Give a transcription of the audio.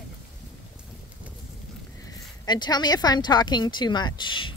And tell me if I'm talking too much.